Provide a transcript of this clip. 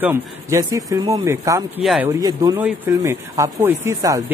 जैसी फिल्मों में काम किया है और ये दोनों ही फिल्में आपको इसी साल।